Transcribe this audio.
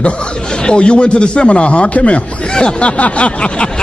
Oh, you went to the seminar, huh? Come here.